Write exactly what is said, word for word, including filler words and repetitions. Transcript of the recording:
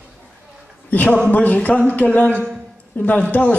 Ich habe Musikant gelernt in.